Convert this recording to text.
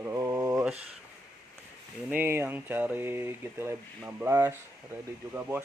Terus ini yang cari GT Lab 16 ready juga bos.